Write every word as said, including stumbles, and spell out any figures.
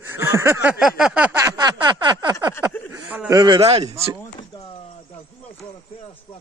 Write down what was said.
Não é verdade? Mas ontem, da, das duas horas até as quatro.